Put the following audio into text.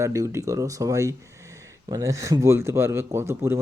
Duty করো সবাই মানে বলতে পারবে কত পরিমাণ।